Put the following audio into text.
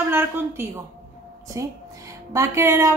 Hablar contigo, ¿sí? Va a querer